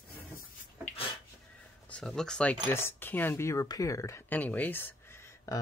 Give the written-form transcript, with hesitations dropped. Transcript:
So it looks like this can be repaired. Anyways,